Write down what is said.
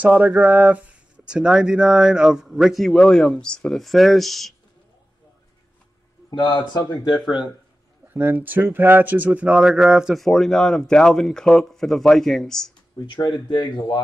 Autograph to 99 of Ricky Williams for the Fish. No, it's something different. And then two patches with an autograph to 49 of Dalvin Cook for the Vikings. We traded Diggs a while.